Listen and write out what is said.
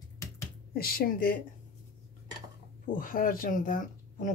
Şimdi bu harcımdan bunu